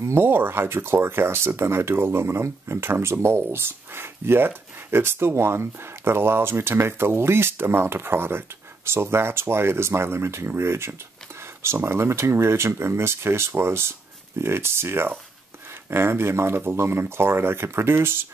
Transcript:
More hydrochloric acid than I do aluminum in terms of moles. Yet, it's the one that allows me to make the least amount of product, so that's why it is my limiting reagent. So my limiting reagent in this case was the HCl. And the amount of aluminum chloride I could produce